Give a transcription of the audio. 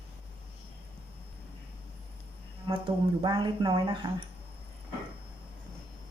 มาตูมอยู่บ้างเล็กน้อยนะคะ